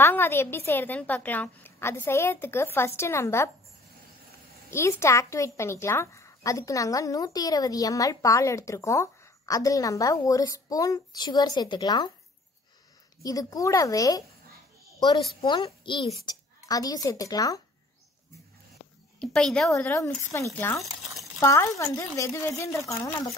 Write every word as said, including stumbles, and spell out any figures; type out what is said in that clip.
வாங்க அதை எப்படி செய்கிறதுன்னு பார்க்கலாம். அது செய்யறதுக்கு ஃபஸ்ட்டு நம்ம ஈஸ்ட் ஆக்டிவேட் பண்ணிக்கலாம். அதுக்கு நாங்கள் நூற்றி இருபது எம்எல் பால் எடுத்திருக்கோம். அதில் நம்ம ஒரு ஸ்பூன் சுகர் சேர்த்துக்கலாம். இது கூடவே ஒரு ஸ்பூன் ஈஸ்ட் அதையும் சேர்த்துக்கலாம். இப்போ இதை ஒரு தடவை மிக்ஸ் பண்ணிக்கலாம். பால் வந்து வெது வெதுன்னு இருக்கணும். நம்ம.